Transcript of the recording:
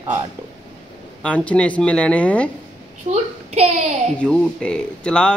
Auto. अंश ने इसमें लेने हैं झूठे। झूठे। चला।